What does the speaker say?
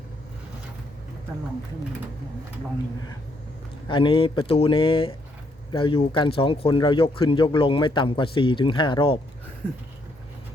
จะลองขึ้น ลองนี้ อันนี้ประตูนี้ เราอยู่กันสองคนเรายกขึ้นยกลงไม่ต่ำกว่า4 ถึง 5 รอบ